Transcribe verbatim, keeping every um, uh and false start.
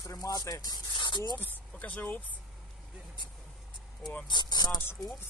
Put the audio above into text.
Тримати упс. Покажи упс. О, наш упс.